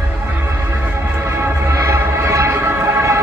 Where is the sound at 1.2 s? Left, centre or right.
Right.